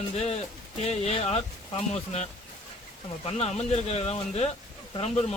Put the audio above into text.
வந்து KAR form ஹவுஸ்னு நம்ம பண்ண அமைஞ்சிருக்கிற இடம் வந்து பெரம்பலூர்.